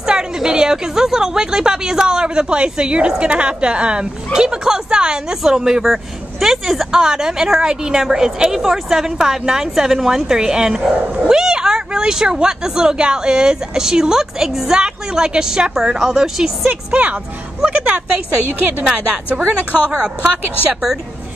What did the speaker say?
Starting the video because this little wiggly puppy is all over the place, so you're just gonna have to keep a close eye on this little mover. This is Autumn, and her ID number is A4759713, and we aren't really sure what this little gal is. She looks exactly like a shepherd, although she's 6 pounds. Look at that face though, you can't deny that. So we're gonna call her a pocket shepherd.